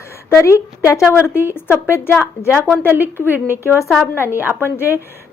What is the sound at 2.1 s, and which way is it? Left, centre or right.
Speech, left.